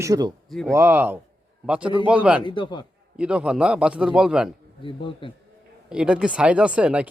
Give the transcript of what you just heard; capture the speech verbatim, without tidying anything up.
শুরু। জি ভাই। ওয়াও, বাচ্চাদের বল band. Eid offer. Eid offer না, বাচ্চাদের বল ব্যান্ড। জি, বল পেন। এটার কি সাইজ আছে নাকি?